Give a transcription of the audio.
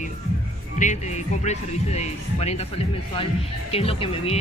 Compro el servicio de 40 soles mensual, que es lo que me viene.